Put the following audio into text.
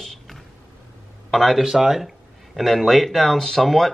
On either side, and then lay it down somewhat.